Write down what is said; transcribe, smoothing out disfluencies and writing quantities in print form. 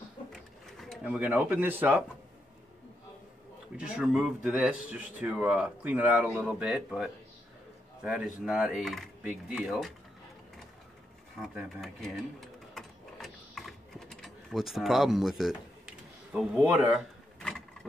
And we're going to open this up. We just removed this just to clean it out a little bit, but that is not a big deal. Pop that back in. What's the problem with it? The water.